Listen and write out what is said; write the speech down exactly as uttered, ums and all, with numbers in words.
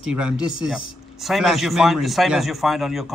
D RAM. This is yeah. Same as you find, same yeah. as you find on your